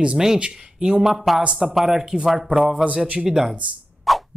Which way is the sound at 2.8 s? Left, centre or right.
Right.